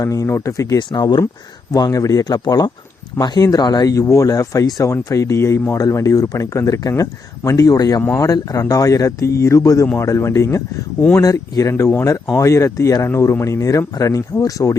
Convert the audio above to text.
நோட்டிஃபிகேஷனாக வரும். வாங்க வீடியோக்குள்ள போகலாம். மஹேந்திராவில் யுவோவில் 575 DI model வண்டி விற்பனைக்கு வந்திருக்குங்க. வண்டியுடைய மாடல் 2020 மாடல் வண்டிங்க. ஓனர் இரண்டு ஓனர், 1200 மணி நேரம் ரன்னிங் ஹவர்ஸ் ஓடி.